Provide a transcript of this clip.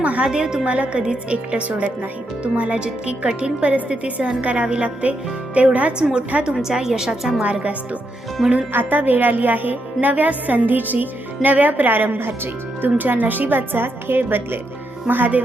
महादेव तुम्हाला कधीच एकटं सोडत नाही. तुम्हाला जितकी कठीण परिस्थिती सहन करावी लागते, तेवढाच मोठा तुमचा यशाचा मार्ग असतो. म्हणून आता वेळ आली आहे नव्या संधीची, नव्या प्रारंभाची. तुमच्या नशिबाचा खेळ बदलेल. महादेव.